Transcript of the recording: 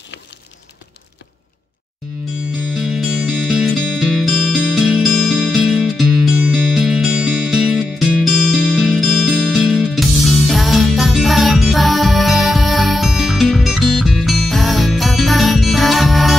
(no speech)